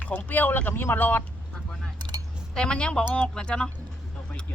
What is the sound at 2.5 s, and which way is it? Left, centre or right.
Speech, centre.